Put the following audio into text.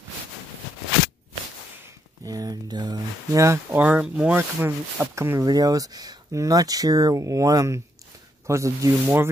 And yeah, or more upcoming videos. I'm not sure what I'm supposed to do more.